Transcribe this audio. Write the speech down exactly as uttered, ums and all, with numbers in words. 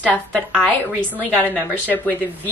Stuff, but I recently got a membership with